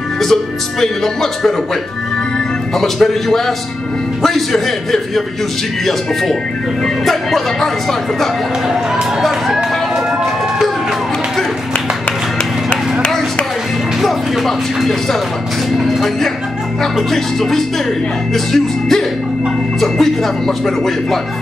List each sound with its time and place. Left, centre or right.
0.2 s speech: centre
2.7 s a man's voice: centre
7.1 s speech: centre
9.2 s a sound: centre
14.0 s speech: centre
15.7 s music: centre
16.8 s speech: centre